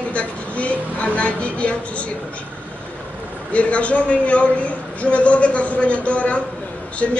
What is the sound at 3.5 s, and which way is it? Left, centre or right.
Speech, left.